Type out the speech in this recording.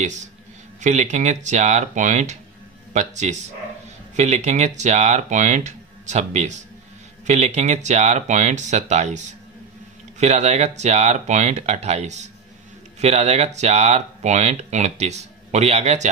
फिर लिखेंगे 4.25, फिर लिखेंगे 4.26, फिर लिखेंगे 4.27, फिर आ जाएगा 4.28, फिर आ जाएगा 4.29 और ये आ गया।